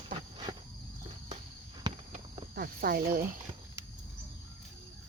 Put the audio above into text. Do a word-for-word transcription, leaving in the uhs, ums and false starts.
ตัก ตักใส่เลย